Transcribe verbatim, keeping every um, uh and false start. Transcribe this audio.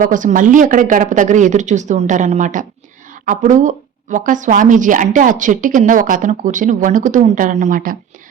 కోసం మళ్ళీ అక్కడే గడప దగ్గర ఎదురు చూస్తూ ఉంటారనమాట. అప్పుడు ఒక స్వామీజీ అంటే ఆ చెట్టు కింద ఒక అతను కూర్చొని వణుకుతూ ఉంటారన్నమాట.